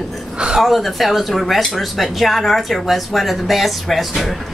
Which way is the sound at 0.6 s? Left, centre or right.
Centre.